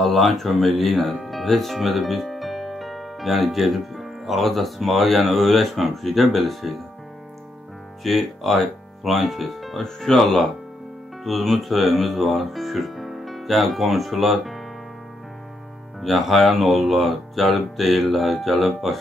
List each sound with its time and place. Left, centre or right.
0.0 s speech: centre
8.0 s speech: centre
9.8 s speech: centre
11.2 s speech: centre
16.0 s speech: centre